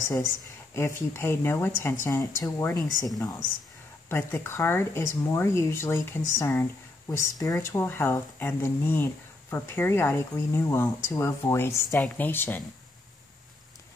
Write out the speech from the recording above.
If you pay no attention to warning signals. But the card is more usually concerned with spiritual health and the need for periodic renewal to avoid stagnation.